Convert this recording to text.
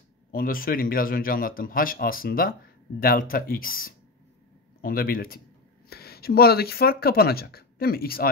Onu da söyleyeyim, biraz önce anlattım. H aslında delta X. Onu da belirteyim. Şimdi bu aradaki fark kapanacak. Değil mi? X.